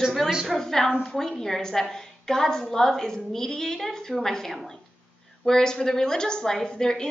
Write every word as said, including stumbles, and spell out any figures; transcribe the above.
A really profound point here is that God's love is mediated through my family. Whereas for the religious life, there is